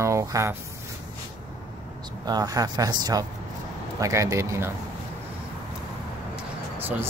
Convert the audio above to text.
No half-ass job like I did, you know. So this